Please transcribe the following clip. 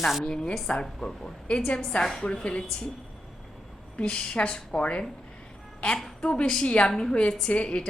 নামিয়ে নিয়ে সার্ভ করব। এই যে আমি সার্ভ করে ফেলেছি। বিশ্বাস করেন, এত বেশি ইয়ামি হয়েছে এটা।